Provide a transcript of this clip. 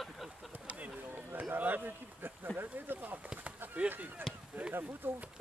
Dat is het al. 14. Ja, goed om.